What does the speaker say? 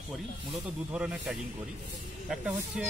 করি মূলত দু ধরনের ট্যাগিং করি। একটা হচ্ছে